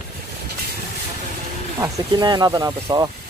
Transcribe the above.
Ah, isso aqui não é nada não, pessoal.